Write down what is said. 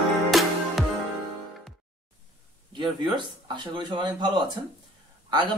Dear viewers, আশা করি সবাই অনেক ভালো আছেন। আগামী